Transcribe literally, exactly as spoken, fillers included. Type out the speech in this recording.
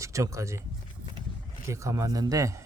직전까지 이렇게 감았는데.